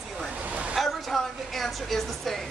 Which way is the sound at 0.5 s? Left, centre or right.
Right.